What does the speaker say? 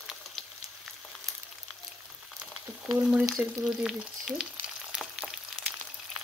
একটু গোলমরিচের গুঁড়ো দিয়ে দিচ্ছি।